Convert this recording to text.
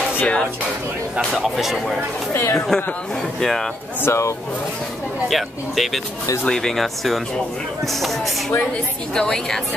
Soon. That's the official word. Farewell. Yeah, so, yeah, David is leaving us soon. Where is he going as?